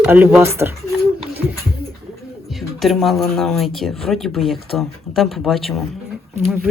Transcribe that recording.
Алебастр. Щоб тримало на меті. Вроді би як то. Там побачимо. Ми.